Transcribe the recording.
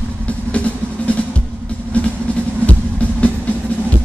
(no speech)